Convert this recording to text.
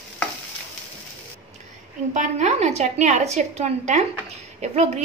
இங்கே பாருங்கள், நான் சட்னி அரைச்சி எடுத்து வந்துட்டேன். எவ்வளோ.